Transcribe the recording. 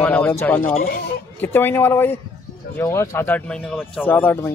वाला बच्चा पालने वाला। कितने महीने वाला भाई ये होगा? 7-8 महीने का बच्चा। 7-8 महीने।